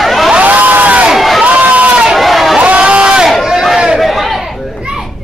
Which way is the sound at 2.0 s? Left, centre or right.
Centre.